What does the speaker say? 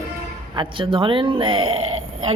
আচ্ছা, ধরেন।